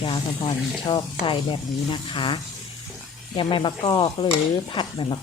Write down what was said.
ยาสมพรชอบใส่แบบนี้นะคะ ยำใบมะกอกหรือผัดใบมะ